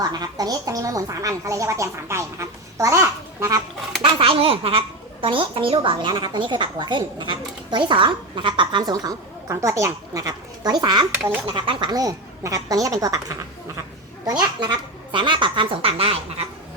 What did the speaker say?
นะครับ ตัวนี้จะมีมือหมุน 3 อันเขาเลยเรียกว่าเตียง3ไกนะครับ ตัวแรกนะครับ ด้านซ้ายมือนะครับ ตัวนี้จะมีรูปบอกอยู่แล้วนะครับ ตัวนี้คือปรับหัวขึ้นนะครับ ตัวที่2นะครับปรับความสูงของตัวเตียงนะครับ ตัวที่ 3 ตัวนี้นะครับ ด้านขวามือนะครับ ตัวนี้จะเป็นตัวปรับขานะครับ ตัวเนี้ยนะครับสามารถปรับความสูงต่ำได้นะครับ